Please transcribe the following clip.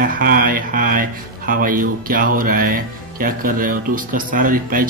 Hi hi, how are you, क्या हो रहा है, क्या कर रहे हो, तो उसका सारा रिप्लाई।